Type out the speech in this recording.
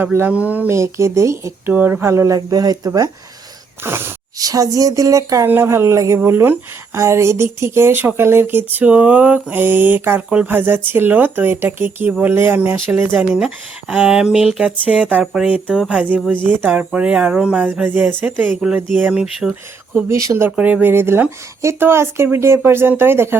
ভাবলাম মেয়েকে দেই, একটু ওর ভালো লাগবে হয়তোবা। সাজিয়ে দিলে কার না ভালো লাগে বলুন। আর এদিক থেকে সকালের কিছু এই কারকল ভাজা ছিল, তো এটাকে কি বলে আমি আসলে জানি না। আর মিল্ক আছে, তারপরে এই তো ভাজি ভুজি, তারপরে আরও মাছ ভাজি আছে, তো এগুলো দিয়ে আমি খুবই সুন্দর করে বেড়ে দিলাম। এই তো আজকের ভিডিও পর্যন্তই, দেখা।